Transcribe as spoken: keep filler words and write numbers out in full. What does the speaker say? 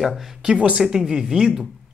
que você tem vivido?